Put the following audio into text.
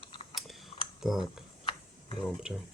Так, добре.